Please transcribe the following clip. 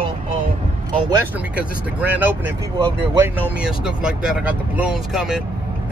On Western because it's the grand opening. People over there waiting on me and stuff like that. I got the balloons coming.